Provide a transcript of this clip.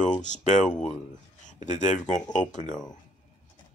Spellwood. And today we're gonna open them.